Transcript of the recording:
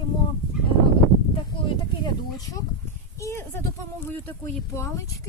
Такий рядочок і за допомогою такої палички.